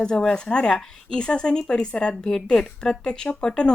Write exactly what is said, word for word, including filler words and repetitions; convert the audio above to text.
जवळ असणाऱ्या इसासनी परिसरात भेट देत प्रत्यक्ष पटनोंदणी.